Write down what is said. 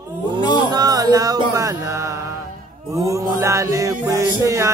Òun náà la ó gbàlà, òun la lè pè ní.